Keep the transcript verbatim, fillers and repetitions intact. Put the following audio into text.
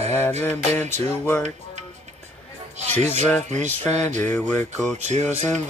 Haven't been to work. She's left me stranded with cold chills and